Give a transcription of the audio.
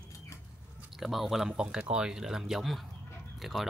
Cá bầu phải là một con cá koi để làm giống. Cá koi.